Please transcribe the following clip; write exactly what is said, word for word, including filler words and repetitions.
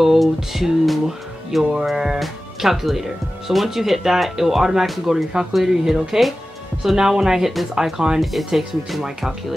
Go to your calculator. So once you hit that, it will automatically go to your calculator. You hit okay. So now when I hit this icon, it takes me to my calculator.